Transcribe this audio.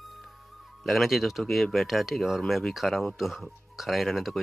लगना चाहिए दोस्तों कि ये बैठा है, ठीक है, और मैं भी खड़ा हूँ तो खड़ा ही रहने तो कोई।